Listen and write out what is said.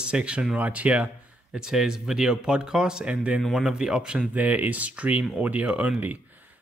Section right here, it says video podcast, and then one of the options there is stream audio only.